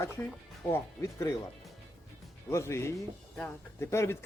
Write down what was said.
О, відкрила. Ложи її. Так. Тепер відкривай.